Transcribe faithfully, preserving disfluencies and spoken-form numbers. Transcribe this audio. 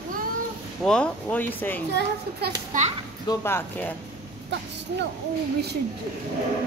What? What are you saying? Do I have to press back? Go back, yeah. That's not all we should do.